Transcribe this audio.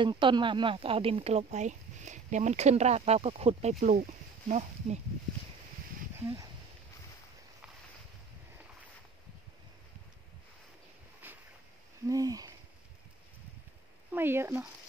ดึงต้นมาก็เอาดินกลบไว้ เดี๋ยวมันขึ้นรากเราก็ขุดไปปลูกเนาะนี่ นี่ ไม่เยอะเนาะ